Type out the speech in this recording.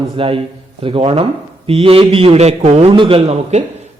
മനസ്സിലായി? ത്രികോണം PABയുടെ കോണുകൾ നമുക്ക്